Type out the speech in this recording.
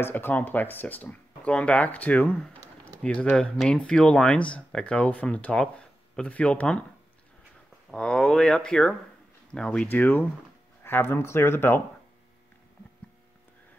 A complex system. Going back to, these are the main fuel lines that go from the top of the fuel pump all the way up here. Now we do have them clear the belt.